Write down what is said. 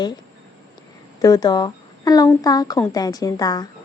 သို့သော်နှလုံးသားခုန်သန်ခြင်းသာ။